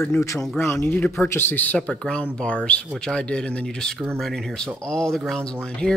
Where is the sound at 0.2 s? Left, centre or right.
Left.